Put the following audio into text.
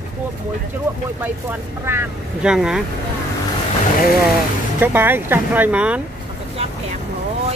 គួបមួយជ្រក់មួយ3500 អញ្ចឹងហ៎ហើយចុះបាយចាប់ថ្លៃប៉ុន្មាន? កញ្ចប់500។